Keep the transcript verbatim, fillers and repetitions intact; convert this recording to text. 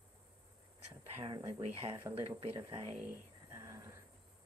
So apparently we have a little bit of a uh,